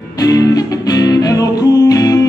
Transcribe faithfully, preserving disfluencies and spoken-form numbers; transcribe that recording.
É loucura.